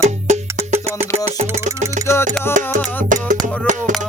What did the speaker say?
চন্দ্র সূর্য যত বড়।